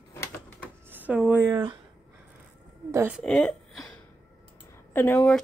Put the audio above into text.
So yeah, that's it. And it works.